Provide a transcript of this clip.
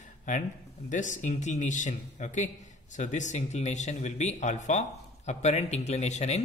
And this inclination, okay, so this inclination will be alpha, apparent inclination in.